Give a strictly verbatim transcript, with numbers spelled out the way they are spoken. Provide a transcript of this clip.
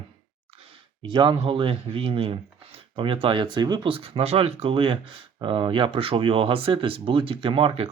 Янголи війни. Пам'ятаю цей випуск. На жаль, коли е, я прийшов його гаситись, були тільки марки.